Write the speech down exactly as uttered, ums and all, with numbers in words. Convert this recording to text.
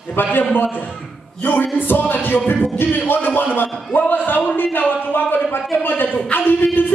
Nipatie mmoja. You Saul and your people, give me only one man. Wewe Sauli na watu wako, nipatie mmoja tu. And he.